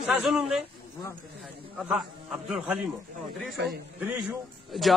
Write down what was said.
تاسو نوم دی؟ عبدالحلیم. درې شو.